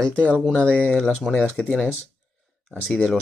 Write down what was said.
Tráete alguna de las monedas que tienes, así de los